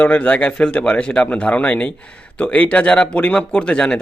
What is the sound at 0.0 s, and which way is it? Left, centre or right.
A man's voice, centre.